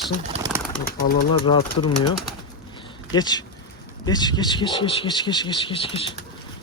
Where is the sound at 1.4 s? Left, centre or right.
Centre.